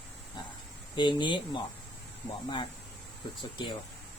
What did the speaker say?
เพลงนี้เหมาะมากฝึกสเกล